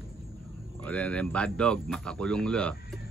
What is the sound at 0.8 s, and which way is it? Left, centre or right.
Speech, centre.